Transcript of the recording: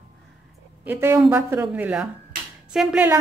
Ito yung bathroom nila. Simple lang.